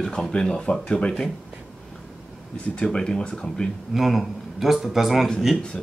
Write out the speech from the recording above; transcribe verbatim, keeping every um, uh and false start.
The complaint of what? Tail biting? Is it tail biting? What's the complaint? No, no, just doesn't want to eat.